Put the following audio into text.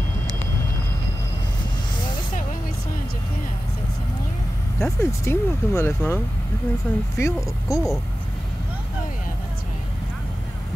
What was that one we saw in Japan? Is it similar? That's a steam locomotive, Mom. That one's fuel. Cool. Oh yeah, that's right.